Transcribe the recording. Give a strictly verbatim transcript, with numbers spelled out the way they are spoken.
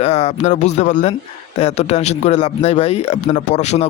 আপনারা বুঝতে পারলেন। তাই এত টেনশন করে লাভ নাই ভাই, আপনারা পড়াশোনা।